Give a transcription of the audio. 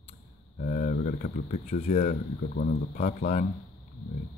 We've got a couple of pictures here. We've got one of the pipeline.